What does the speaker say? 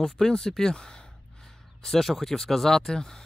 Ну, в принципі, все, що хотів сказати.